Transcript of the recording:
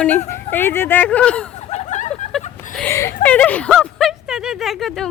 এই যে দেখো, এদের অবস্থাটা দেখো।